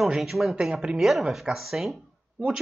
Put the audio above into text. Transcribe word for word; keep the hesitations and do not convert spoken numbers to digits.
Então, a gente mantém a primeira, vai ficar cem.